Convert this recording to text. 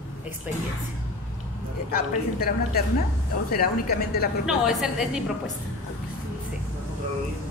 Experiencia. ¿Presentará una terna o será únicamente la propuesta? No, es mi propuesta. Sí.